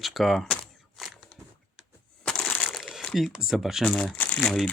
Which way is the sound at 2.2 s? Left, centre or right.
Centre.